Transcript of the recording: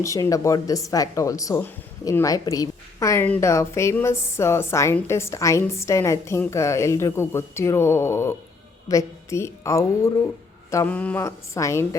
Mentioned about this fact also in my previous. And famous scientist Einstein, I think ಎಲ್ರಿಗೂ ಗೊತ್ತಿರೋ ವ್ಯಕ್ತಿ. ಅವರು ತಮ್ಮ.